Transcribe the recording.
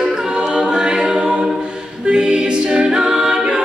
Call my own. Please turn on your